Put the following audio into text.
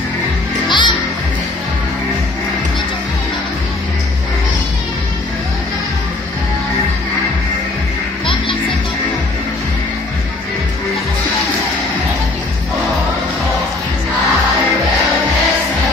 Ma'am! Teacher po. Ma'am, laksan daw po.